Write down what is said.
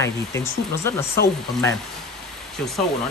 Này thì tiếng súp nó rất là sâu và mềm, chiều sâu của nó.